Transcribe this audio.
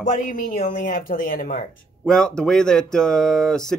What do you mean you only have till the end of March? Well, the way that City